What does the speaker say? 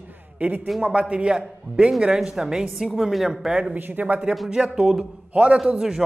Ele tem uma bateria bem grande também, 5.000 mAh, o bichinho tem bateria pro dia todo, roda todos os jogos.